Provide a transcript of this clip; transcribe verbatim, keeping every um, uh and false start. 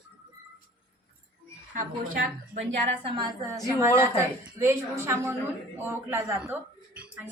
हा पोशाख बंजारा समाज जी ओळख समाजाचा आहे. वेशभूषा म्हणून ओळखला जातो. आणि.